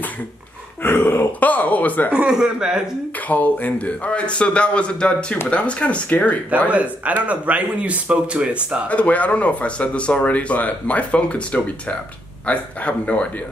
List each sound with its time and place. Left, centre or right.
0.8 s a sound: left
1.4 s speech: left
2.1 s speech: centre
3.3 s speech: left
6.7 s speech: right
8.8 s speech: left